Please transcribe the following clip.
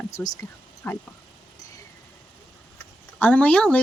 Французьких Альпах. Але моя